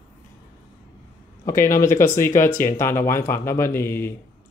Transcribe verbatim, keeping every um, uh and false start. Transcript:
OK，那么这个是一个简单的玩法。那么你。